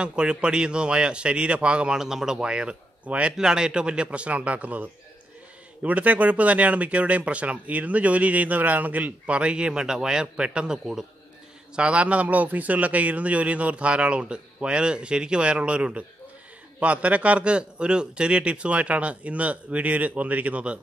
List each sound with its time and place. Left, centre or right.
0.0 s speech: centre
2.0 s a man's voice: centre; by 20.8 s right